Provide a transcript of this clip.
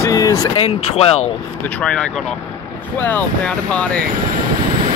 This is N12, the train I got off. 12 now departing.